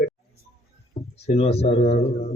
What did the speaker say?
Srinivas sir గారు.